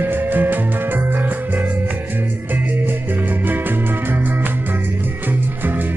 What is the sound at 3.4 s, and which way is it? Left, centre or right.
Music, right.